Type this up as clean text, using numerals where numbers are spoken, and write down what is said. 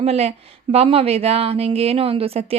ಆಮೇಲೆ ಬಾಮ್ಮ ವೇದ, ನಿಂಗೇನೋ ಒಂದು ಸತ್ಯ.